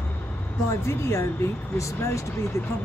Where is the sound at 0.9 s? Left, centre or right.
Left.